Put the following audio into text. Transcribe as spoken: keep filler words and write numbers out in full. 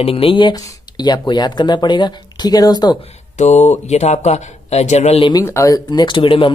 नहीं है, ये आपको याद करना पड़ेगा। ठीक है दोस्तों, तो ये था आपका जनरल नेमिंग। और नेक्स्ट वीडियो में हम।